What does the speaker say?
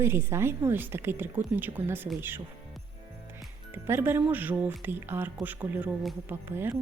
Вирізаємо, ось такий трикутничок у нас вийшов. Тепер беремо жовтий аркуш кольорового паперу.